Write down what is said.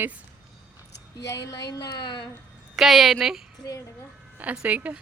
याय नाही ना. काय आहे नाही? फ्रेंड का. असं आहे का?